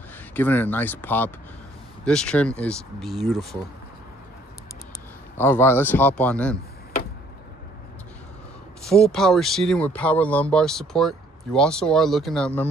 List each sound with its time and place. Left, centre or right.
0.3 s speech: centre
5.4 s speech: centre
8.8 s speech: centre